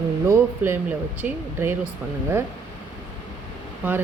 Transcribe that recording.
Low ஃப்ளேமில் வச்சு dry roast பண்ணுங்கள். பாருங்கள்.